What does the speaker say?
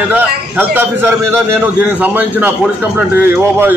మీద, health officer మీద నేను దీనికి సంబంధించిన పోలీస్ కంప్లైంట్.